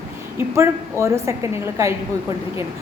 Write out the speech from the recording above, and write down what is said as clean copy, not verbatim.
ഇപ്പോഴും ഓരോ സെക്കൻഡുകൾ കഴിഞ്ഞു പോയിക്കൊണ്ടിരിക്കുകയാണ്.